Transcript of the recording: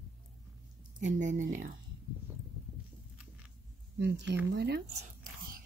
And then an L. Okay, what else?